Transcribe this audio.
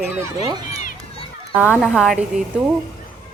ಹೇಳಿದ್ರು. ನಾನು ಹಾಡಿದ್ದು.